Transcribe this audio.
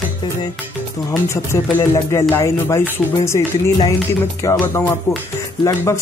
सकते थे। तो हम सबसे पहले लग गए लाइन में। भाई सुबह से इतनी लाइन थी, मैं क्या बताऊं आपको, लगभग।